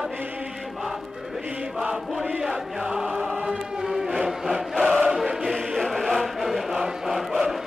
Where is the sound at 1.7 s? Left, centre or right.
Centre.